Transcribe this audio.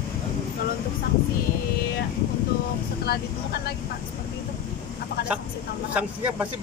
Kalau untuk sanksi untuk setelah ditemukan lagi Pak seperti itu, apakah ada sanksi tambahan? Sanksinya pasti.